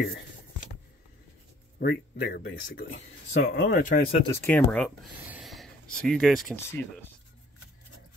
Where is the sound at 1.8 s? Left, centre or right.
Left.